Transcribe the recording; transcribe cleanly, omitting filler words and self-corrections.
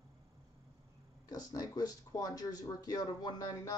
Gus Nyquist, quad jersey rookie out of 199.